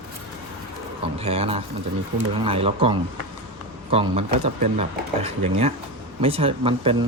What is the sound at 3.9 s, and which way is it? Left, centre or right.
Speech, centre.